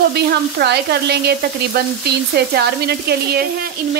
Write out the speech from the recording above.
को भी हम फ्राई कर लेंगे तकरीबन 3 से 4 मिनट के लिए। इनमें।